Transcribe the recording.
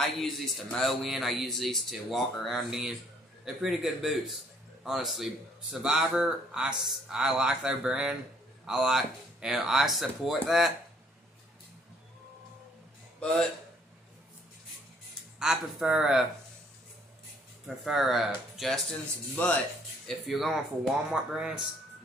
I use these to mow in. I use these to walk around in. They're pretty good boots, honestly. Suvivor, I like their brand. I like, and I support that. But I prefer Justin's. But if you're going for Walmart brands,